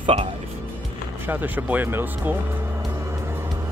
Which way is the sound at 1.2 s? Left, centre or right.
Centre.